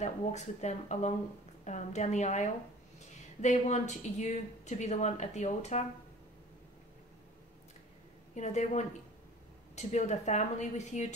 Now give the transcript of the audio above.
That walks with them along down the aisle. They want you to be the one at the altar. You know, they want to build a family with you.